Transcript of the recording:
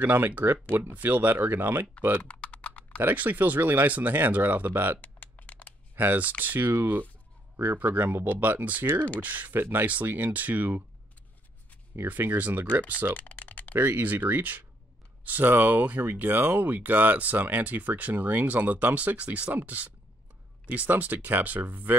Ergonomic grip wouldn't feel that ergonomic, but that actually feels really nice in the hands right off the bat. Has two rear programmable buttons here, which fit nicely into your fingers in the grip, so very easy to reach. So here we go. We got some anti-friction rings on the thumbsticks. These thumbstick caps are very,